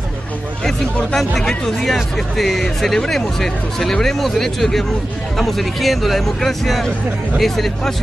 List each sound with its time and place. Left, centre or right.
1.1 s speech: centre